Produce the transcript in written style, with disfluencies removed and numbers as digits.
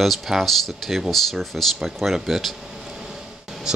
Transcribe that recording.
Does pass the table surface by quite a bit. So